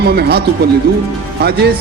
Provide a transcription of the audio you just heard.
અમે હાથ ઉપર લીધું. આજે.